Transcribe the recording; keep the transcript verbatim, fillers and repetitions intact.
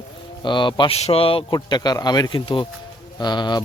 পাঁচশো কোটি টাকার আমের কিন্তু আহ,